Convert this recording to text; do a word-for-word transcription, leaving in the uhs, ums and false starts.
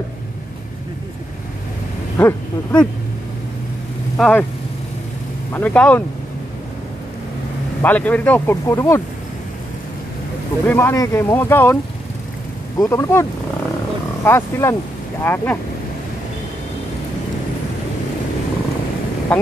Kapatid. Ay. Man may kaon. Balik kami dito, kudkud pod. Problema ani kay mo magkaon. Gutom na pod. Pastilan, yaak na.